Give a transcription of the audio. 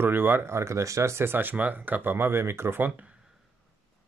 Rolü var arkadaşlar. Ses açma, kapama ve mikrofon.